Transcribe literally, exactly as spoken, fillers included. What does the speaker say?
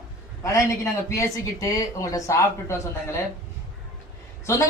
ஆனா இன்னைக்கு நாங்க பேசிக்கிட்டு உங்கள்ட்ட சாப்பிட்டுட்டோம் சொந்தங்களே. சொந்தங்களே.